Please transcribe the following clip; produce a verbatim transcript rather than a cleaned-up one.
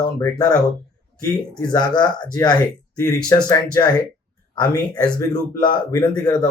जाऊन भेटणार आहोत की ती जागा जी आहे ती रिक्षा स्टँडची आहे. आम्ही एस बी ग्रुपला विनंती करत आहोत.